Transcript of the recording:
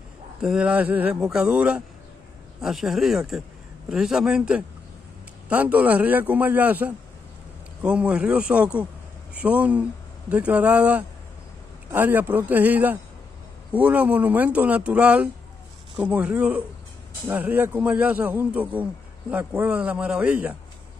Desde la desembocadura hacia arriba, que precisamente tanto la ría Cumayasa como el río Soco son declaradas área protegida, uno monumento natural como el río, la ría Cumayasa junto con la Cueva de la Maravilla.